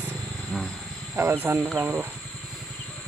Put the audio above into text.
अब झन् राम्रो।